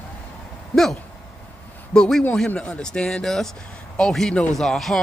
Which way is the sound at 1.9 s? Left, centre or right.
Centre.